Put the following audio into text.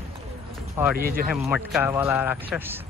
और ये जो है मटका वाला राक्षस।